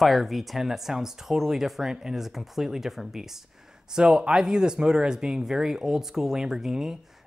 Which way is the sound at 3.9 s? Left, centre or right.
Right.